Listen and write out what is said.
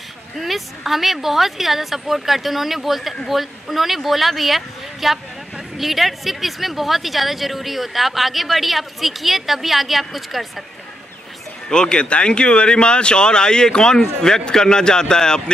Miss हमें बहुत ही ज़्यादा सपोर्ट करते हैं। उन्होंने बोला भी है कि आप लीडरशिप इसमें बहुत ही ज़्यादा ज़रूरी होता है, आप आगे बढ़िए, आप सीखिए, तभी आगे आप कुछ कर सकते हैं। Okay, thank you very much. और आइए, कौन व्यक्त करना चाहता है अपने?